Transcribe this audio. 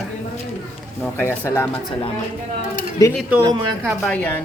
No, kaya salamat, salamat. Din ito, mga kabayan.